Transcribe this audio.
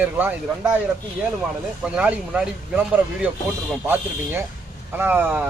இருக்கலாம். இது 2007 மாடலு. கொஞ்ச நாளைக்கு முன்னாடி விளம்பர வீடியோ போட்டிருக்கோம், பார்த்துருப்பீங்க. ஆனால்